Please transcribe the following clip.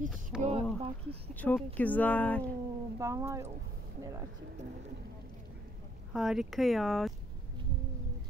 Hiç Oh, bak hiç dikkat çok güzel. etmiyorum. Ben var ya, of neler çektim bugün. Harika ya.